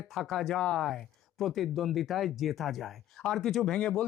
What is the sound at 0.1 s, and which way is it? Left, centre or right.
Speech, centre.